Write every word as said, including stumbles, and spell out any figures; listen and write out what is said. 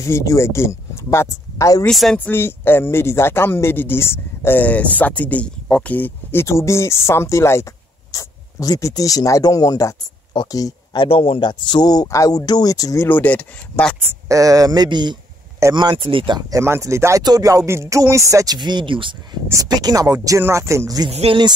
Video again, but I recently uh, made it. I can't make it this uh, Saturday. Okay, it will be something like repetition. I don't want that. Okay, I don't want that. So I will do it reloaded, but uh, maybe a month later. A month later. I told you I will be doing such videos, speaking about general thing, revealing.